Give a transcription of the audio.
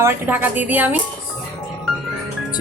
আবার একটু ঢাকা দিয়ে দিই আমি।